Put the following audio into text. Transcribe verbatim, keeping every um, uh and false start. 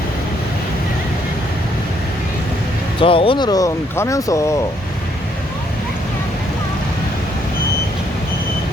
자, 오늘은 가면서.